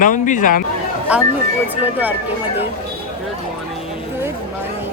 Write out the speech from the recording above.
आम्ही पोचलो द्वारकेमध्ये. Good morning.